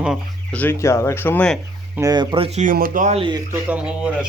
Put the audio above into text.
життя. Так що ми працюємо далі. Хто там говорить,